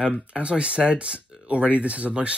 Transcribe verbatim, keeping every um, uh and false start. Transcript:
Um, as I said already, this is a nice